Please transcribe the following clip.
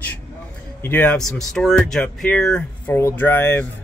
You do have some storage up here, four-wheel drive.